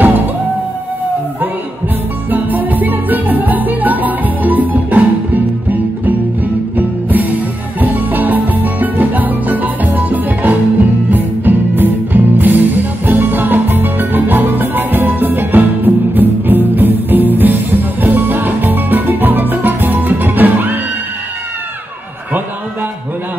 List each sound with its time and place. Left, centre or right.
2.3 s music: right